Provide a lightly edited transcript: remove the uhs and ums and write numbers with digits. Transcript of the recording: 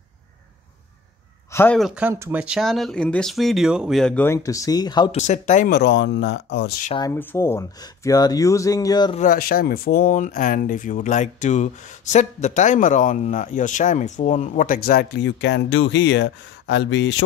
Hi, welcome to my channel. In this video, we are going to see how to set timer on our Xiaomi phone. If you are using your Xiaomi phone and if you would like to set the timer on your Xiaomi phone, what exactly you can do here, I'll be